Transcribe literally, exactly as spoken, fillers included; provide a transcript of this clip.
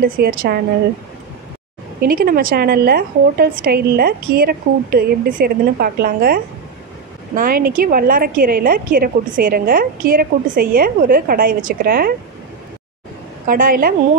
Your channel. இன்றைக்கி நம்ம சேனலில் ஹோட்டல் ஸ்டைலில் கீரை கூட்டு எப்படி செய்கிறதுன்னு பார்க்கலாங்க. நான் இன்றைக்கி வல்லாரக்கீரையில் கீரை கூட்டு செய்கிறேங்க. கீரை கூட்டு செய்ய ஒரு கடாய் வச்சுக்கிறேன். கடாயில் மூணு.